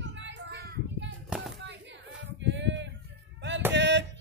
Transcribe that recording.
Battle game.